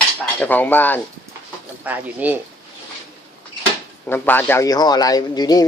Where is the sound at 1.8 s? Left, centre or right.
Centre.